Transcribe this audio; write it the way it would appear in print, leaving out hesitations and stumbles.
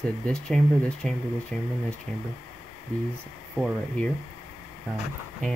To this chamber, this chamber, this chamber, and this chamber. These four right here.